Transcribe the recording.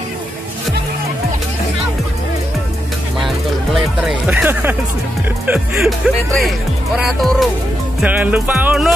Mantul mletre. Mletre, ora turu. Jangan lupa ono.